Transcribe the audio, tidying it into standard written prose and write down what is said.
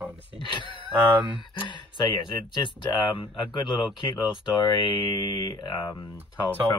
Privacy. So yes, it's just a good little cute little story told from.